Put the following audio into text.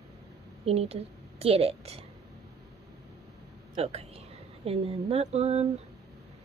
You need to get it. Okay, and then that one.